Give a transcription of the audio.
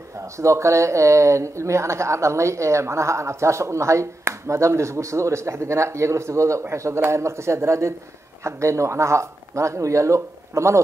Sidoo kale ilmihii anaka aan dhalnay ee macnaha aan abtiyaasha u nahay, maadaama laisguursado oo laisdhex deganaa, iyaga laftigooda waxay soo galayaan. Marka sidaa daraaddeed xaqeena macnaha banaanka inuu yaallo dhammaan.